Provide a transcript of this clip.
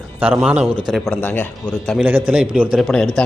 தரமான ஒரு திரைப்படம் தாங்க. ஒரு தமிழகத்தில் இப்படி ஒரு திரைப்படம் எடுத்தாங்க.